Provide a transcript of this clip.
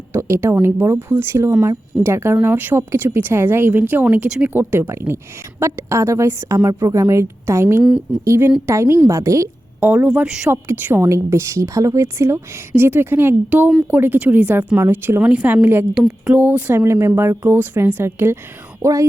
তো এটা অনেক বড় ভুল ছিল আমার, যার কারণে আমার সব কিছু পিছায় যায়, ইভেন কি অনেক কিছু আমি করতেও পারিনি। বাট আদারওয়াইজ আমার প্রোগ্রামের timing, even timing বাদে অল ওভার সব কিছু অনেক বেশি ভালো হয়েছিল। যেহেতু এখানে একদম করে কিছু রিজার্ভ মানুষ ছিল, মানে ফ্যামিলি, একদম close family member, close friend circle, ওরাই।